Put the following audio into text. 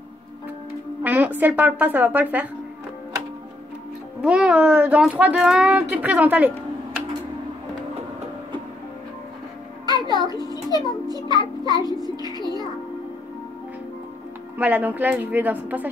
Bon, si elle parle pas, ça va pas le faire. Bon, dans 3, 2, 1, tu te présentes, allez. Alors, ici, c'est mon petit passage secret. Voilà, donc là, je vais dans son passage.